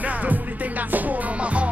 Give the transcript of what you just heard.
The only thing I sport on my arm.